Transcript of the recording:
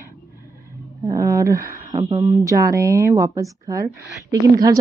और अब हम जा रहे हैं वापस घर, लेकिन घर।